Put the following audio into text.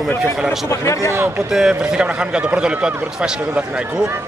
Πιο χαλαρά στο παιχνίδι, οπότε βρεθήκαμε να χάνουμε για το πρώτο λεπτό την πρώτη φάση σχεδόν του Αθηναϊκού.